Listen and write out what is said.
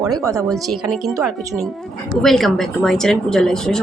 পরে কথা বলছি, এখানে কিন্তু আর কিছু নেই। Welcome back to my channel Puja lifestyle.